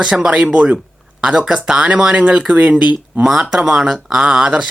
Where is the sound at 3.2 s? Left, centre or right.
Centre.